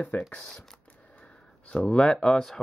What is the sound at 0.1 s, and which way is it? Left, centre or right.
Speech, left.